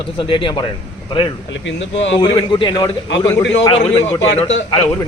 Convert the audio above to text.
സത്യസന്ധമായിട്ട് ഞാൻ പറയുന്നത് അത്രേ ഉള്ളൂ. അല്ല, ഇപ്പൊ ഇന്നിപ്പോ ഒരു പെൺകുട്ടി എന്നോട് ആ പെൺകുട്ടി നോ പറഞ്ഞു. ഒരു പെൺകുട്ടി എന്നോട് അല്ല, ഒരു.